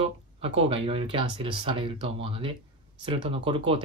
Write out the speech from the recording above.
まあ、項がいろいろキャンセルされると思うので、すると残る交点。